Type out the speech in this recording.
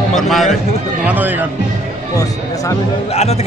Con madre, nomás no digan. Pues ya saben, ah, no te.